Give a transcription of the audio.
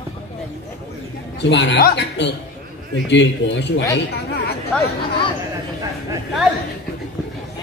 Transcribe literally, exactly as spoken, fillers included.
Số ba đã cắt được đường chuyền của số bảy.